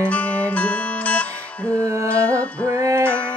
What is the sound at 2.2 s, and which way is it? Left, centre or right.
Music, left.